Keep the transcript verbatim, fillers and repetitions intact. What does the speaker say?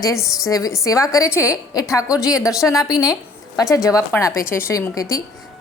જે સેવા કરે છે એ ઠાકોરજીએ દર્શન આપીને પાછા જવાબ પણ આપે છે શ્રીમુખેથી.